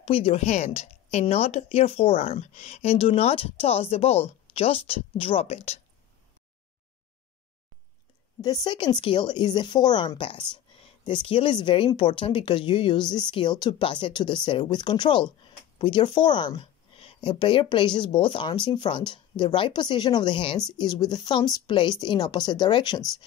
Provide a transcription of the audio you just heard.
With your hand and not your forearm, and do not toss the ball, just drop it. The second skill is the forearm pass. The skill is very important because you use this skill to pass it to the setter with control, with your forearm. A player places both arms in front. The right position of the hands is with the thumbs placed in opposite directions.